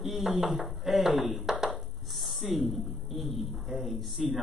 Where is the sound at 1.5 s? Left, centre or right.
Centre.